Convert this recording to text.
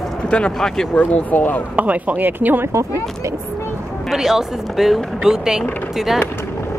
Put that in a pocket where it won't fall out. Oh, my phone. Yeah, can you hold my phone for me? Thanks. Everybody else's boo thing. Do that.